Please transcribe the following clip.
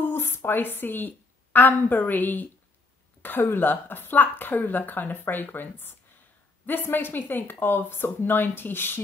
Cool, spicy, ambery cola, a flat cola kind of fragrance. This makes me think of sort of 90s